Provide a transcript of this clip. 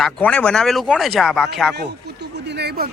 આ કોણે બનાવેલું, કોણે છે આ આખે આખું? કુતુબુદ્દીન.